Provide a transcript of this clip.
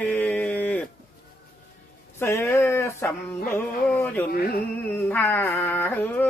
Xế sầm lư yun ha hư.